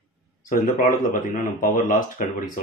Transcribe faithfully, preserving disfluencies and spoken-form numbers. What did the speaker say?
So இந்த ப்ராப்ளத்தில் பார்த்தீங்கன்னா நம்ம பவர் லாஸ்ட் கண்டுபிடிக்க.